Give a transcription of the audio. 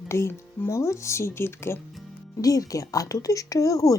Молодці, дітки. Дітки, а тут іще гості.